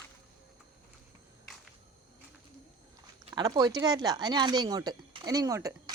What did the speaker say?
അവിടെ പോയിട്ട് കാര്യമില്ല. അതിന് ആദ്യം ഇങ്ങോട്ട്, ഇനി ഇങ്ങോട്ട്.